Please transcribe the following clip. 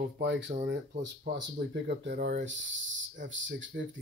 Both bikes on it, plus possibly pick up that RSF 650.